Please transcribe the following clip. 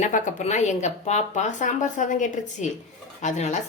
என்ன பார்க்க போறோம்னா, எங்கள் பாப்பா சாம்பார் சாதம் கேட்டுருச்சு. அதனால.